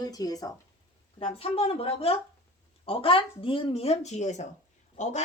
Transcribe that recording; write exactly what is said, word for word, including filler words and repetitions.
뒤에서. 그 다음 삼 번은 뭐라고요? 어간, 니은, 미음 뒤에서. 어간.